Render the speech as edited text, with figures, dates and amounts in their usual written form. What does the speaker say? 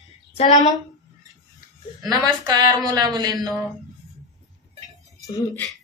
चला मग. नमस्कार मुला मुलींनो.